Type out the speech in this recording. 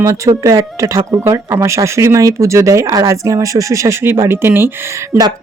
আমার ছোট্ট একটা ঠাকুরঘর, আমার শাশুড়ি মাই পুজো দেয়। আর আজকে আমার শ্বশুর শাশুড়ি বাড়িতে নেই,